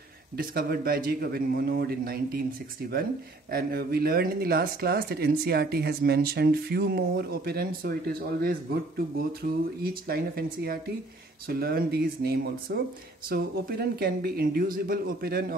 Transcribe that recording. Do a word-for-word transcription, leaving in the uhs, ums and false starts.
Discovered by Jacob and Monod in nineteen sixty-one. And uh, we learned in the last class that N C E R T has mentioned few more operons, so it is always good to go through each line of N C E R T. So learn these name also. So operon can be inducible operon.